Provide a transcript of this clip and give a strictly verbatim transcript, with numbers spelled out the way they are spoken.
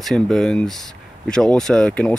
Calcium burns, which are also can also.